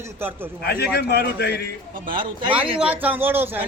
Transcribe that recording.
જ ઉતારતો છું. આજે કેમ બહાર ઉતારી? બહાર ઉતારી. મારી વાત સાંભળો સાહેબ.